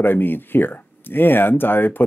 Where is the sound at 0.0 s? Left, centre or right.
Left.